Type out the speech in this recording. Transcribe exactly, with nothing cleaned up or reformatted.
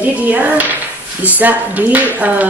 Jadi dia bisa di uh,